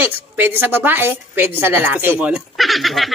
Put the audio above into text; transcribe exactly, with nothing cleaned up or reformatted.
Pwede sa babae, pwede sa lalaki.